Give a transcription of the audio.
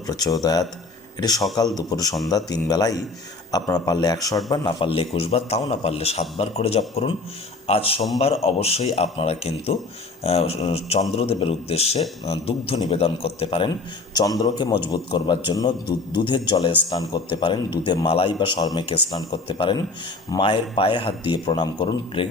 প্রচোদয়াত। এটি সকাল, দুপুর, সন্ধ্যা তিন বেলাই আপনারা পারলে 108 বার, না পারলে 21 বার, তাও না পারলে 7 বার করে জপ করুন। আজ সোমবার অবশ্যই আপনারা কিন্তু চন্দ্রদেবের উদ্দেশ্যে দুগ্ধ নিবেদন করতে পারেন। চন্দ্রকে মজবুত করবার জন্য দুধের জলে স্নান করতে পারেন, দুধে মালাই বা শর্মেকে স্নান করতে পারেন। মায়ের পায়ে হাত দিয়ে প্রণাম করুন।